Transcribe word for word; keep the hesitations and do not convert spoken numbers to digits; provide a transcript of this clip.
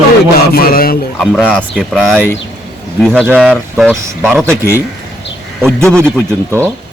আমরা আজকে প্রায় দুই হাজার দশ বারো থেকেই অদ্যাবধি পর্যন্ত।